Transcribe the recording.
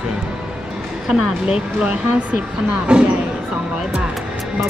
ขนาดเล็ก 150 ขนาดใหญ่ 200 บาท